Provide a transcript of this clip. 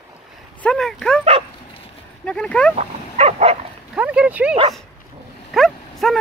Summer, come. You're not gonna come? Come and get a treat. Come, Summer.